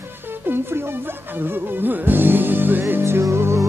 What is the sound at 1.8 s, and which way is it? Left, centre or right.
Music, right.